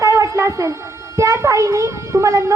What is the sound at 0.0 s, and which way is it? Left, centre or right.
A child's voice, right.